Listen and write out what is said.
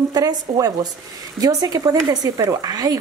3 huevos. Yo sé que pueden decir, pero ay,